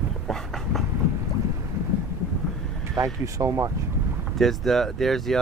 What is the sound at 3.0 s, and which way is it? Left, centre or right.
Speech, right.